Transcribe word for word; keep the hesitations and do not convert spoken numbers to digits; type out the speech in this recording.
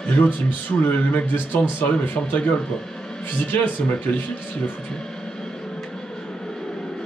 Et l'autre, il me saoule, le mec des stands, sérieux, mais ferme ta gueule, quoi. Physiquement, c'est mal qualifié, qu'est-ce qu'il a foutu?